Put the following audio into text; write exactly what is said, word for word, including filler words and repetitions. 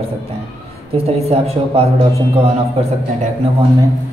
कर सकते हैं। तो इस तरीके से आप show password option को ऑन ऑफ कर सकते हैं टेक्नो फ़ोन में।